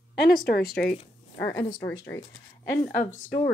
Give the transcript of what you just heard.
End of story straight, or end of story straight, end of story.